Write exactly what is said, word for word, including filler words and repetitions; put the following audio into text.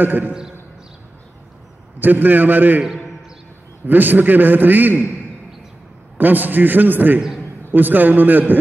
करी। जितने हमारे विश्व के बेहतरीन कॉन्स्टिट्यूशंस थे उसका उन्होंने अध्ययन।